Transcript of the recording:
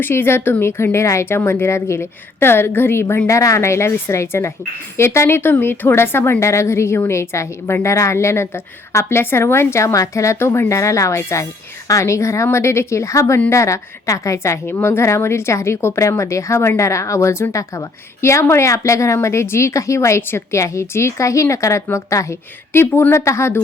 दिवशी जर तुम्ही खंडेरायाच्या मंदिरात गेले तर घरी भंडारा आणायला विसरायचं नाही. येताना तुम्ही थोडासा भंडारा घरी घेऊन यायचा आहे. भंडारा आणल्यानंतर आपल्या सर्वांच्या माथ्याला तो भंडारा लावायचा आहे आणि घरामध्ये देखील हा भंडारा टाकायचा आहे. मग घरामधील चारही कोपऱ्यामध्ये हा भंडारा आवर्जून टाकावा. यामुळे आपल्या घरामध्ये जी काही वाईट शक्ती आहे, जी काही नकारात्मकता आहे ती पूर्णतः दूर.